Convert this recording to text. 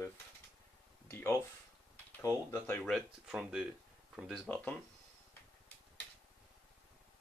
With the off code that I read from this button.